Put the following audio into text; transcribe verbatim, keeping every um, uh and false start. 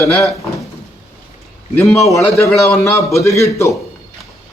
ನಿಮ್ಮ ಒಳಜಗಳವನ್ನು ಬದಿಗಿಟ್ಟು.